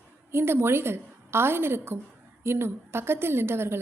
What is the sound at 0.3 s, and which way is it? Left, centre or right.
A woman's voice, right.